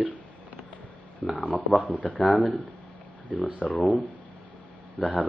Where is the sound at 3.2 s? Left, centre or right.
Left.